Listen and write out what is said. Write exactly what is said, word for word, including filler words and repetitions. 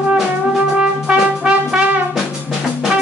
(no speech)